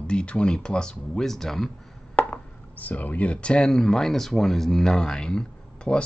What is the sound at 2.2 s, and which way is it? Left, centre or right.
Speech, left.